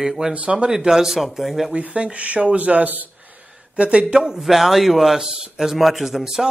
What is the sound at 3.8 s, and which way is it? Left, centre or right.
Speech, right.